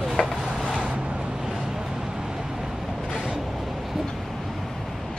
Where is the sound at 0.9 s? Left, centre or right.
Right.